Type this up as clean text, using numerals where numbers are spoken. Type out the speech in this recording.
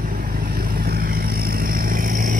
(no speech)